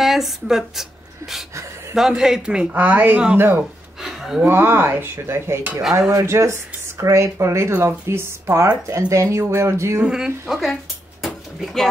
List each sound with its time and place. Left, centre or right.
0.0 s speech: centre
1.5 s a sound: right
2.0 s a man's voice: centre
2.7 s speech: right
5.8 s a man's voice: centre
6.1 s speech: right
10.0 s speech: centre